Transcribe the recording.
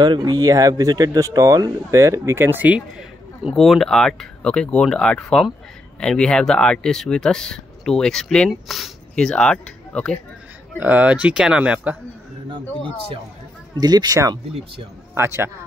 We have visited the stall where we can see Gond art, okay, Gond art form, and we have the artist with us to explain his art, okay. जी, क्या नाम है आपका? मेरा नाम दिलीप श्याम है। दिलीप श्याम। दिलीप श्याम। अच्छा।